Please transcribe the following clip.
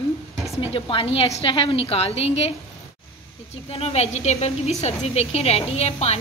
इसमें जो पानी एक्स्ट्रा है वो निकाल देंगे। चिकन और वेजिटेबल की भी सब्ज़ी देखें रेडी है। पानी।